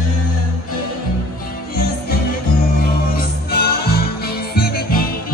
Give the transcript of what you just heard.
Y es que me gusta, se ve tan.